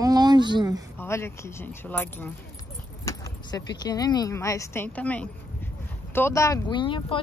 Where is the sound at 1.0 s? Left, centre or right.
Centre.